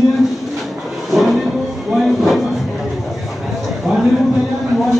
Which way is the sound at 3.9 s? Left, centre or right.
Centre.